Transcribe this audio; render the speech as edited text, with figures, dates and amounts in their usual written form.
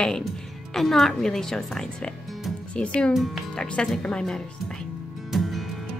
And not really show signs of it. See you soon. Dr. Sesnick for Mind Matters. Bye.